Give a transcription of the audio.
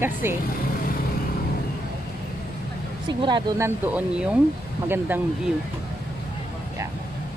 Kasi sigurado nandoon yung magandang view. Yan.